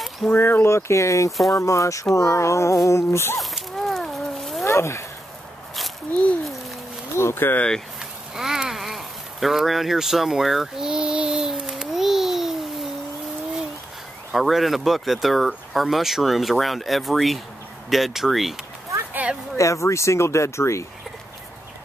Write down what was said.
We're looking for mushrooms. Okay. They're around here somewhere. I read in a book that there are mushrooms around every dead tree. Not every. Every single dead tree.